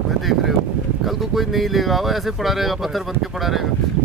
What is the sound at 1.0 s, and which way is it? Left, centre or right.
Speech, centre.